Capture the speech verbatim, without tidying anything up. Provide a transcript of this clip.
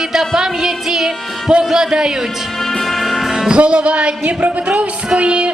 Та пам'яті покладають голова Дніпропетровської.